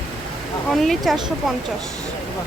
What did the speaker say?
Only 450।